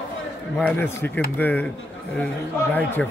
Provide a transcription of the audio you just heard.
Mai ales și când n-ai ce.